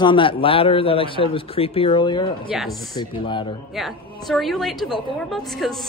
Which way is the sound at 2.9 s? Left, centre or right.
Centre.